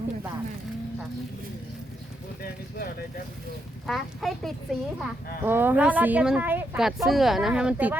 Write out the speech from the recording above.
10 บาทค่ะ ค่ะให้ติดสีค่ะ อ๋อให้สีมันกัดเสื้อนะให้มันติด